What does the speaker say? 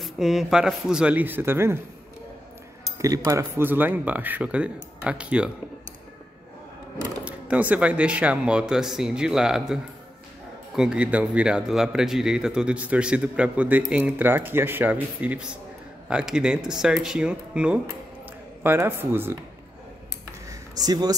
Um parafuso ali, você tá vendo? Aquele parafuso lá embaixo, ó, cadê? Aqui, ó. Então você vai deixar a moto assim de lado, com o guidão virado lá para a direita, todo distorcido, para poder entrar aqui a chave Phillips aqui dentro certinho no parafuso. Se você